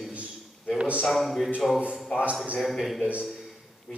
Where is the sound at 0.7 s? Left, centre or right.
Right.